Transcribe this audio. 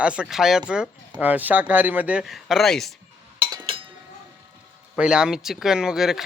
असं खायचं. शाकाहारीमध्ये राईस. पहिले आम्ही चिकन वगैरे.